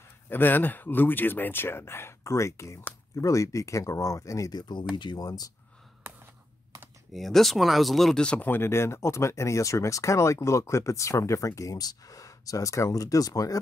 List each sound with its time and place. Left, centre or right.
0.3 s speech: left
4.5 s speech: left
4.9 s speech: left
7.1 s speech: centre
8.4 s speech: left